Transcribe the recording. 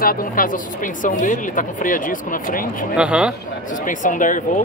No caso, a suspensão dele, ele tá com freio a disco na frente, né? Aham. Suspensão da Airvo.